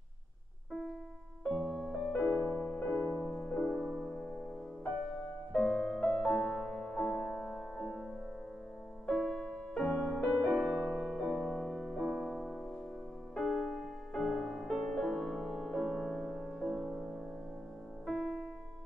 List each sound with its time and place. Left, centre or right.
1.4 s music: centre
2.4 s music: left
3.0 s music: left
3.3 s music: centre
3.7 s music: centre
5.5 s music: centre
9.1 s music: centre
11.8 s music: centre